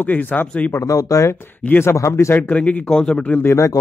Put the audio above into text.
के हिसाब से ही पढ़ना होता है। ये सब हम डिसाइड करेंगे कि कौन सा मटेरियल देना है, कौन।